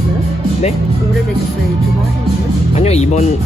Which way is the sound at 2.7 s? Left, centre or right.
Centre.